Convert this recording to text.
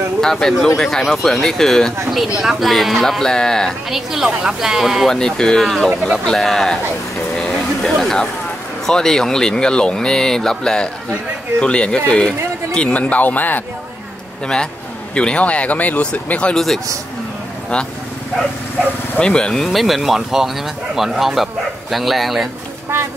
ถ้าเป็นลูกคล้ายๆมะเฟืองนี่คือ หลินลับแล หลินลับแล อันนี้คือหลงลับแล อ้วนๆนี่คือหลงลับแลโอเคเดี๋ยวนะครับ ข้อดีของหลินกับหลงนี่ลับแลทุเรียนก็คือกลิ่นมันเบามากใช่ไหมอยู่ในห้องแอร์ก็ไม่รู้สึกไม่ค่อยรู้สึกนะไม่เหมือนหมอนทองใช่ไหมหมอนทองแบบแรงๆเลย บ้าน